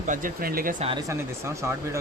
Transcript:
Budget ఫ్రెండ్లీగా శారీస్ అనేది ఇస్తాం. Short video.